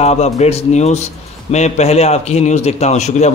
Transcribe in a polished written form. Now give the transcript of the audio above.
आप updates news में पहले आपकी ही न्यूज़ देखता हूँ। शुक्रिया।